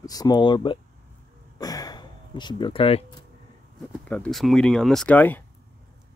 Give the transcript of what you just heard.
It's smaller, but it should be okay. Gotta do some weeding on this guy.